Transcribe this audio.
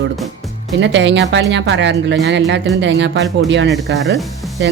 കൊടുക്കും. പിന്നെ തേങ്ങാപ്പാൽ ഞാൻ പറയാറുണ്ടല്ലോ, ഞാൻ എല്ലാത്തിനും തേങ്ങാപ്പാൽ പൊടിയാണ് എടുക്കാറ്.